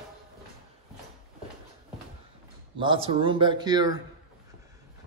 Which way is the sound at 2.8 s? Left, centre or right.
Centre.